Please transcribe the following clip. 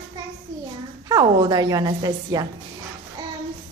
Anastasia. How old are you, Anastasia?